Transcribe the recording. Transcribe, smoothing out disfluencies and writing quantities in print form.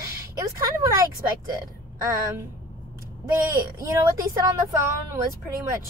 It was kind of what I expected. You know, what they said on the phone was pretty much